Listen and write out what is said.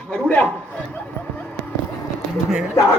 दारुड्या.